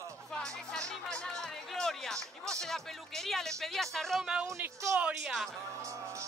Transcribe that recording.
Fa, esa rima nada de gloria. Y vos en la peluquería le pedías a Roma una historia.